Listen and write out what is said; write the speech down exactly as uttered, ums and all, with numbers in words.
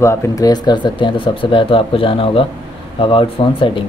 आप इंक्रीज़ कर सकते हैं। तो सबसे पहले तो आपको जाना होगा about phone setting.